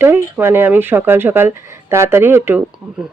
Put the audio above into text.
মানে আমি সকাল সকাল তাড়াতাড়ি একটু।